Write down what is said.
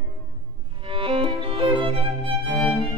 (no speech)